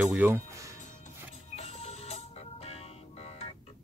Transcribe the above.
There we go.